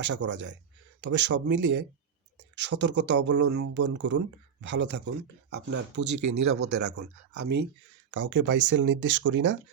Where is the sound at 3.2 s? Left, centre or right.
Right.